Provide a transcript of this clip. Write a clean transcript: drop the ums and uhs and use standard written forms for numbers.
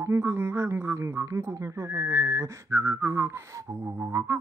(no speech)